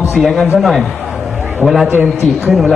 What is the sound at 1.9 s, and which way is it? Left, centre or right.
Speech, right.